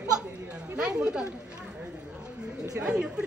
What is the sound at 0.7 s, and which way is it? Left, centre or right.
Speech, centre.